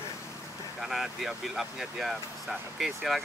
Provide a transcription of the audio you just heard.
Karena dia build up-nya dia besar. Oke, silakan.